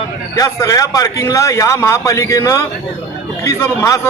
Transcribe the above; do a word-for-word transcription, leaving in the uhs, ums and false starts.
या सगळ्या पार्किंगला ह्या महापालिकेनं कुठली महा.